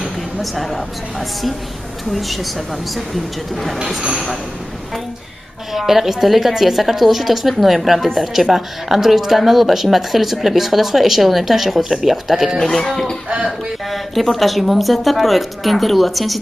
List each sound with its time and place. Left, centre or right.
0.4 s a woman's voice: centre
2.0 s a woman's voice: centre
5.7 s a woman's voice: centre
12.5 s a woman's voice: centre